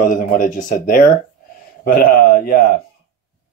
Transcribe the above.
Other than what I just said there. But yeah.